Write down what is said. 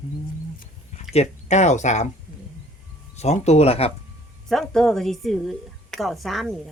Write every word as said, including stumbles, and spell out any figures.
เจ็ดเก้าสาม สองตัวเหรอครับ สองตัวก็สิซื้อเก้าสามนี่ล่ะ.